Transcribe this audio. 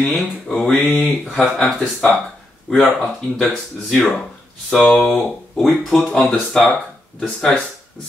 We have empty stack. We are at index 0. So we put on the stack the sky.